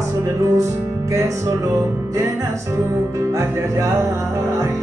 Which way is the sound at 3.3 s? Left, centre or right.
Right.